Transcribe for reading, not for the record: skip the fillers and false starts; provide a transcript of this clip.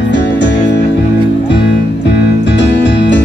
(no speech)